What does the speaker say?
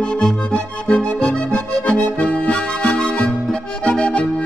(no speech)